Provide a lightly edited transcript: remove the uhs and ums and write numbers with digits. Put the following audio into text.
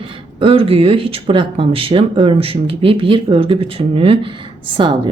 Örgüyü hiç bırakmamışım, örmüşüm gibi bir örgü bütünlüğü sağlıyor.